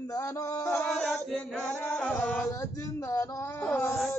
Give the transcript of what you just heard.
వచ్చిందానో.